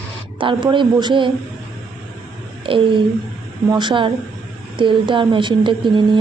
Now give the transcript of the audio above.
তারপরেই বসে এই মশার তেলটা আর মেশিনটা কিনে নিয়ে।